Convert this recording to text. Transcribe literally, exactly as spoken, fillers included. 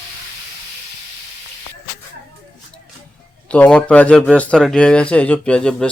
তো আমার পেঁয়াজের ব্রেস্তা রেডি হয়ে গেছে। এই যে পেঁয়াজের ব্রেস্তা।